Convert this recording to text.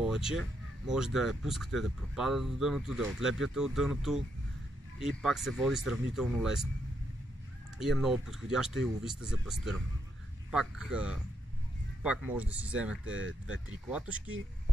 Повече. Може да я пускате да пропада до дъното, да я отлепяте от дъното и пак се води сравнително лесно. И е много подходяща и ловиста за пъстърва. Пак може да си вземете 2-3 клатушки.